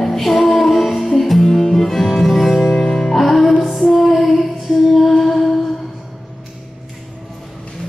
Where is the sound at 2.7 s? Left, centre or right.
Centre.